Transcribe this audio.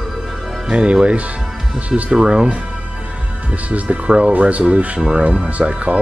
Anyways, this is the room. This is the Krell Resolution room, as I call